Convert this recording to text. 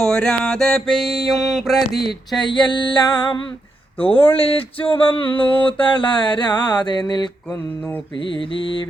തോരാതെ പെയ്യും പ്രതീക്ഷയെല്ലാം തോളിൽ ചുമന്നു തളരാതെ നിൽക്കുന്നു പീലി.